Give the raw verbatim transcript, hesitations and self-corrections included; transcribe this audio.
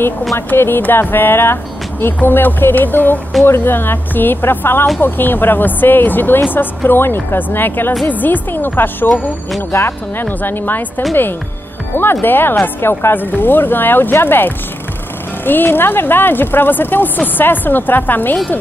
Com uma querida Vera e com meu querido Urgan aqui para falar um pouquinho para vocês de doenças crônicas, né? Que elas existem no cachorro e no gato, né? Nos animais também. Uma delas, que é o caso do Urgan, é o diabetes. E, na verdade, para você ter um sucesso no tratamento